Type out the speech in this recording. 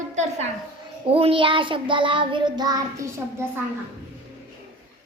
उत्तर सांग. ऊन या शब्दाला विरुद्धार्थी शब्द सांगा.